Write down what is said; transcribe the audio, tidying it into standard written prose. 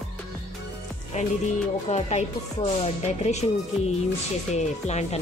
And ఇది ఒక type of డెకరేషన్కి use చేసే ప్లాంట్.